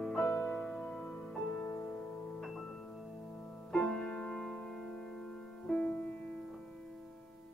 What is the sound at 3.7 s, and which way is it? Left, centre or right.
Music, centre.